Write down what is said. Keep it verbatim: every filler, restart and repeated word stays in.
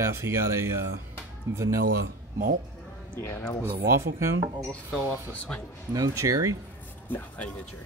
He got a uh, vanilla malt. Yeah, that with a waffle cone. Almost fell off the swing. No cherry? No, I didn't get cherry.